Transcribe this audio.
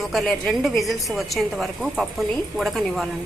ఒక 2 విజిల్స్ వచ్చేంత వరకు పప్పుని ఉడకనివ్వాలండి.